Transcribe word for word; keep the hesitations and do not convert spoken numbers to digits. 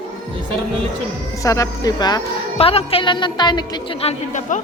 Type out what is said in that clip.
Ay, sarap na lechon. Sarap, di ba? Parang kailan lang tayo naglechon, Alvin, ba?